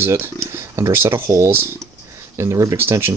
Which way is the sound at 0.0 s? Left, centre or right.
Right.